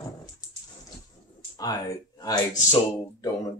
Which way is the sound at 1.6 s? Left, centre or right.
Centre.